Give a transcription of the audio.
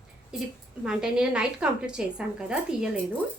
ఇది అంటే నేను నైట్ కంప్లీట్ చేశాను కదా, తీయలేదు.